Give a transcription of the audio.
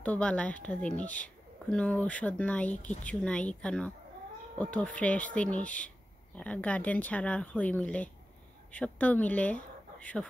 তো বালা একটা জিনিস, কুনু ঔষধ নাই, কিচ্ছু নাই ইখানো, অত ফ্রেশ জিনিস। গার্ডেন ছাড়া আর কই মিলে, সবতাউ মিলে, সব।